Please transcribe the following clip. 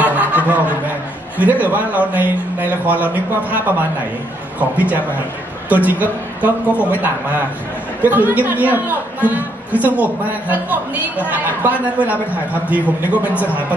คุณพ่อคุณแม่ คือถ้าเกิดว่าเราในละครเรานึกว่าภาพประมาณไหนของพี่แจ๊บอะครับตัวจริงก็คงไม่ต่างมาก ก็คือเงียบๆคือสงบมากครับ สงบนิ่งใช่ บ้านนั้นเวลาไปถ่ายทำทีผมนึกว่าเป็นสถาน